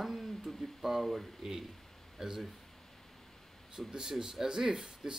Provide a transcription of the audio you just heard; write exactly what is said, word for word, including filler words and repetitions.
to the power a, as if. So this is as if this.